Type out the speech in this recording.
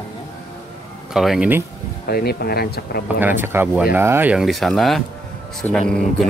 Kalau yang ini? Kalau ini Pangeran Cakrabuana. Pangeran Cakrabuana, ya. Yang di sana Sunan Gunung.